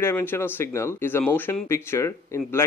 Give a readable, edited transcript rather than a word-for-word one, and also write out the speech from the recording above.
Three-dimensional signal is a motion picture in black.